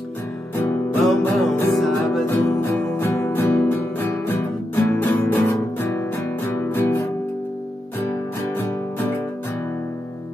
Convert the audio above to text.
Bom, bom sábado.